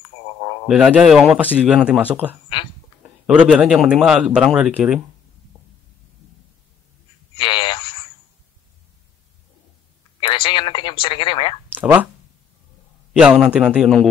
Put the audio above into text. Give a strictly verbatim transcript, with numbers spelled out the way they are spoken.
Oh. Biarin aja ya, uang mah pasti juga nanti masuk lah. Hmm? Ya udah biarin aja, yang penting mah barang udah dikirim. Iya, iya. Ya. Resinya nanti bisa dikirim ya? Apa? Ya nanti nanti nunggu.